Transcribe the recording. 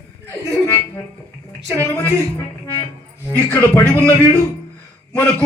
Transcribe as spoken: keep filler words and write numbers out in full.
చంద్రమతి, ఇక్కడ పడి ఉన్న వీడు మనకు.